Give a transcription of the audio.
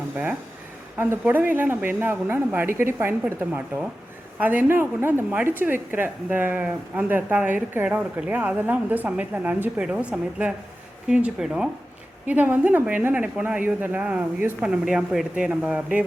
நம்ம அந்த புடவையெல்லாம் நம்ம என்ன ஆகும்னா, நம்ம அடிக்கடி பயன்படுத்த மாட்டோம். அது என்ன ஆகும்னா, அந்த மடித்து வைக்கிற அந்த அந்த இருக்க இடம் இருக்கு இல்லையா, அதெல்லாம் வந்து சமயத்தில் நஞ்சு போயிடும், சமயத்தில் கிழிஞ்சு போயிடும். இதை வந்து நம்ம என்ன நினைப்போம்னா, ஐயோ இதெல்லாம் யூஸ் பண்ண முடியாமல் போயிடுதே, நம்ம அப்படியே.